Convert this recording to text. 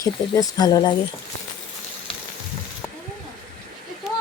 খেতে বেশ ভালো লাগে।